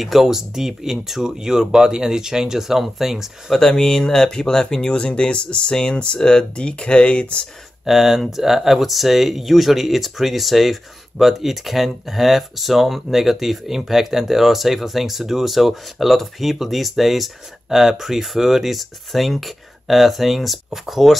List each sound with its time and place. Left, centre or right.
0.0 s speech: centre
3.5 s speech: centre
7.8 s speech: centre